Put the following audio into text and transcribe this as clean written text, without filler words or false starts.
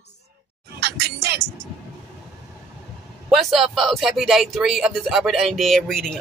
I'm connected. What's up, folks? Happy day 3 of this Albert Ain't Dead reading.